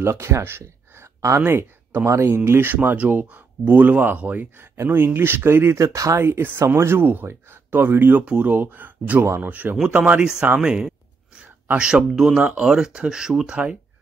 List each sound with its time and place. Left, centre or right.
0.0 s speech: right
1.4 s speech: right
4.8 s speech: right
8.3 s speech: right
11.6 s a sound: right
11.9 s speech: centre